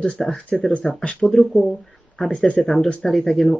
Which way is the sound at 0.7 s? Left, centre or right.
Left.